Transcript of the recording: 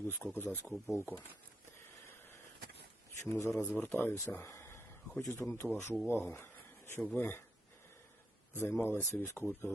Луцького козацького полку. Чому зараз звертаюся? Хочу звернути вашу увагу, щоб ви займалися військовою.